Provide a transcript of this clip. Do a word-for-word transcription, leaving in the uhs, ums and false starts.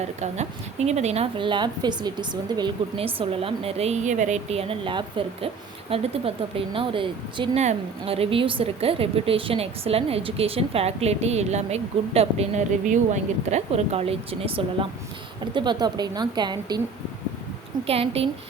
இருக்காங்க. இங்கே பார்த்தீங்கன்னா லேப் ஃபெசிலிட்டிஸ் வந்து வெல் குட்னே சொல்லலாம். நிறைய வெரைட்டியான லேப் இருக்குது. அடுத்து பார்த்தோம் அப்படின்னா ஒரு சின்ன ரிவ்யூஸ் இருக்குது. Reputation excellent, education faculty எல்லாமே குட் அப்படின்னு ரிவ்யூ வாங்கியிருக்கிற ஒரு காலேஜ்னே சொல்லலாம். அடுத்து பார்த்தோம் அப்படின்னா கேன்டீன் கேன்டீன்.